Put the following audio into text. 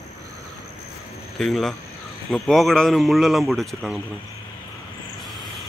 தெரியுங்களா? இங்கே போகக்கூடாதுன்னு முள்ளெல்லாம் போட்டு வச்சுருக்காங்க பாருங்க.